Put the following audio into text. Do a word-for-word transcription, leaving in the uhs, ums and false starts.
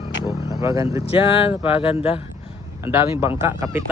Oh, napakaganda dyan, napakaganda. Ang daming bangka, kapitan.